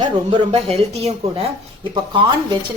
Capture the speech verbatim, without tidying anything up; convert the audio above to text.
ரொம்ப ரொம்ப ஹெல்த்தியும் கூட. இப்போ கார்ன் வச்சு.